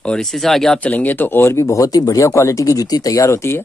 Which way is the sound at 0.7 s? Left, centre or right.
Left.